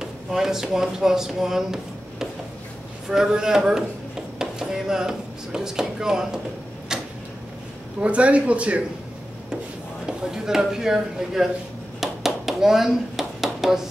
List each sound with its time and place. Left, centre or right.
0.0 s speech: centre
6.9 s tick-tock: centre
8.0 s speech: right
10.0 s speech: centre
12.0 s a sound: centre